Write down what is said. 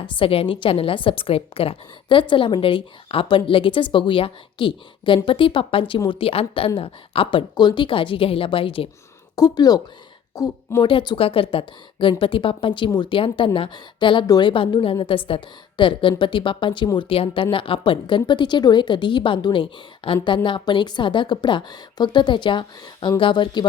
सगळ्यांनी चॅनलला सबस्क्राईब करा. तर चला मंडळी, आपण लगेचच बघूया की गणपती बाप्पांची मूर्ती आणताना आपण कोणती काळजी घ्यायला पाहिजे. खूप लोक खूप मोठ्या चुका करतात. गणपती बाप्पांची मूर्ती आणताना त्याला डोळे बांधून आणत असतात. तर गणपती बाप्पांची मूर्ती आणताना आपण गणपतीचे डोळे कधीही बांधू नये. आणताना आपण एक साधा कपडा फक्त त्याच्या अंगावर किंवा